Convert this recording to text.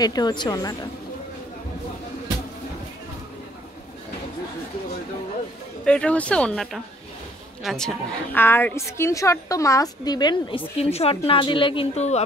এটা হচ্ছে ওড়নাটা, এটা হচ্ছে ওড়নাটা। আচ্ছা, আর স্ক্রিনশট তো মাস্ট দিবেন, স্ক্রিনশট না দিলে কিন্তু।